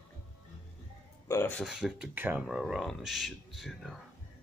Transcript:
But I have to flip the camera around and shit, you know.